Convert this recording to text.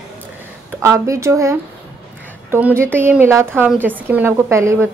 तो आप भी जो है, तो मुझे तो ये मिला था, जैसे कि मैंने आपको पहले ही।